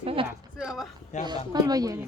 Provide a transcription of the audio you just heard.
เสื้อวะ มันบ่เย็น